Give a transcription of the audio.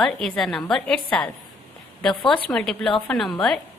Is a number itself. The first multiple of a number.